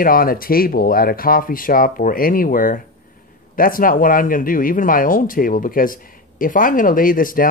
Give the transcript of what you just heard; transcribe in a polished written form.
It on a table at a coffee shop or anywhere, that's not what I'm going to do, even my own table, because if I'm going to lay this down